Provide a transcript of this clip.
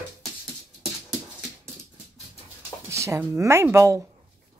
Is mijn bal.